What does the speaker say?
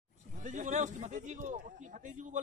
भतीजी को रे, उसकी भतीजी को, उसकी भतीजी को।